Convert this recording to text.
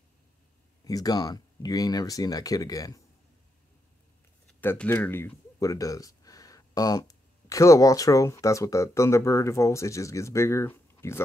He's gone. You ain't never seen that kid again. That's literally what it does. Kilowattrel, that's what the Thunderbird evolves. It just gets bigger. He's